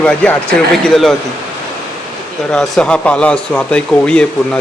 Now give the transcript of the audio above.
भाजी 800 रुपये किलोला होती. तर असं हा पाला असतो. आता एक कोवळी आहे पूर्ण.